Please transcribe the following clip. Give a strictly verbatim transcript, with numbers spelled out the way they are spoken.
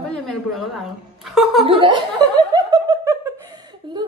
मेरो बुढाको लाग्यो। लुगा।